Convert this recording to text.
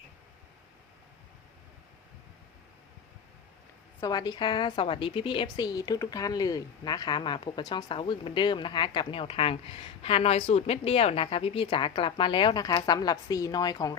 สวัสดีค่ะ สวัสดีพี่พี่ FC ทุกท่านเลยนะคะ มาพบกับช่องสาววึงเหมือนเดิมนะคะ กับแนวทางฮานอยสูตรเม็ดเดียวนะคะ พี่ๆจ๋ากลับมาแล้วนะคะสำหรับ4นอยของ